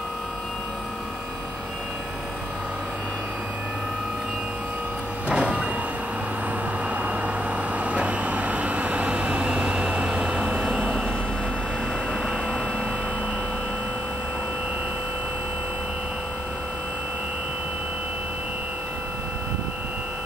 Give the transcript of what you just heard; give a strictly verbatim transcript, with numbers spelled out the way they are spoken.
(no speech)